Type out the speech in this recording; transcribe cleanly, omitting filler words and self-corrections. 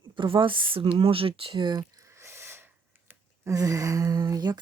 Про вас можуть, як